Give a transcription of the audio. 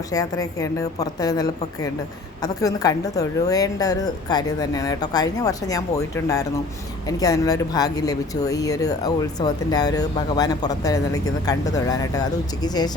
ഘോഷയാത്രയൊക്കെ ഉണ്ട്, പുറത്തെഴുന്നള്ളിപ്പൊക്കെ ഉണ്ട്. അതൊക്കെ ഒന്ന് കണ്ടു തൊഴുവേണ്ട ഒരു കാര്യം തന്നെയാണ് കേട്ടോ. കഴിഞ്ഞ വർഷം ഞാൻ പോയിട്ടുണ്ടായിരുന്നു. എനിക്കതിനുള്ളൊരു ഭാഗ്യം ലഭിച്ചു, ഈ ഒരു ഉത്സവത്തിന്റെ ആ ഒരു ഭഗവാനെ പുറത്തെഴുന്നള്ളിക്കുന്നത് കണ്ടു തൊഴാനായിട്ട്. അത് ഉച്ചയ്ക്ക് ശേഷം.